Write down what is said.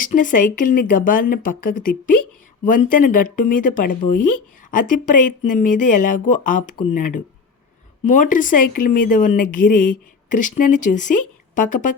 కృష్ణ సైకిల్ని గబాల్న పక్కకు తిప్పి వంతెన గట్టు మీద పడబోయి అతి ప్రయత్నం మీద ఎలాగో ఆపుకున్నాడు. మోటార్ సైకిల్ మీద ఉన్న గిరి కృష్ణని చూసి పకపక.